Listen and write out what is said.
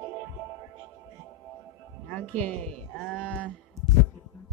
Okay.